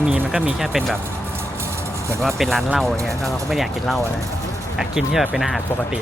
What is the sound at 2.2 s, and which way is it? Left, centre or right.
Speech, centre.